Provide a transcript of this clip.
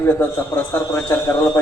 वेदाचा प्रसार प्रचार करायला पाहिजे.